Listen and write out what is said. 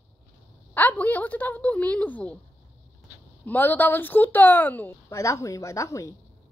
Ah, porque você tava dormindo, vô. Mas eu tava escutando. Vai dar ruim, vai dar ruim.